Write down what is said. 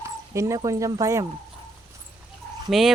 என்ன கொஞ்சம் பயம். மேய.